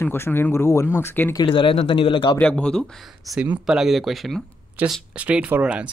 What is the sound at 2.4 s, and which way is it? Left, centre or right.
Speech, centre.